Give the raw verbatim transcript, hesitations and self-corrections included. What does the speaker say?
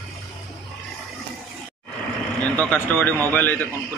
ఎంతో కష్టపడి మొబైల్ అయితే కొనుక్కున్నాను.